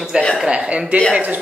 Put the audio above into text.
Het weg te krijgen. En dit heeft dus